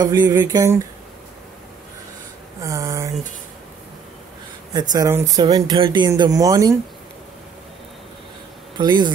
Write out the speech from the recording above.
Lovely weekend, and it's around 7:30 in the morning. Please.